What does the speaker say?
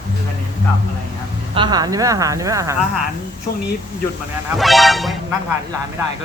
คือจะเน้นกลับอะไรเงี้ยครับ อาหารนี่ไหมอาหารนี่ไหมอาหาร อาหารช่วงนี้หยุดเหมือนกันครับเพราะว่าไม่นั่งทานที่ร้านไม่ได้